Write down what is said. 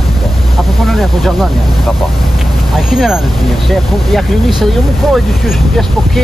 Po. A po punoni apo gjallon ja? Ka pa. A i kini ranet mirë, se ja keni nisë edhe jo mu kroj diqysh, jes po.